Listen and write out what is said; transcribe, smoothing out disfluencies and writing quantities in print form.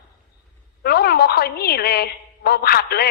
ลมบ่ค่อยมีเลย บ่พัดเลย